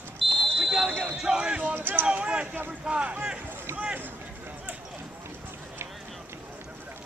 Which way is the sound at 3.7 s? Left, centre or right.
Right.